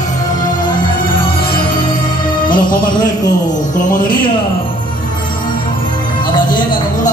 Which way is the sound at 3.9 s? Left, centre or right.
Left.